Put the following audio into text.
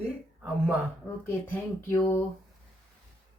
అమ్మ. Okay, thank you.